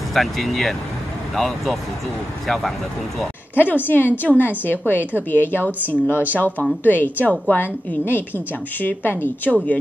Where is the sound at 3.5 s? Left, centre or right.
Left.